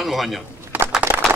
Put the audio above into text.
Օհանյան։